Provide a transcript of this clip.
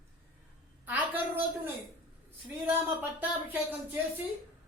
ఆఖరి రోజుని శ్రీరామ పట్టాభిషేకం చేసి.